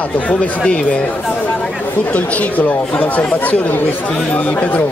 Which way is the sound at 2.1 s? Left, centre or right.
Left.